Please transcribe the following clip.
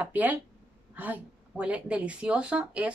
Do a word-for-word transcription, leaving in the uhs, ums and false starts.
Piel. Ay, huele delicioso. Es